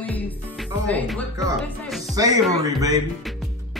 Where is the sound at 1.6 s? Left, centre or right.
Centre.